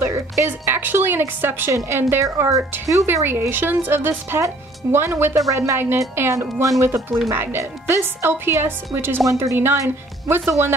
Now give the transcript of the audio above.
There is actually an exception, and there are two variations of this pet, one with a red magnet and one with a blue magnet. This LPS, which is 139, was the one that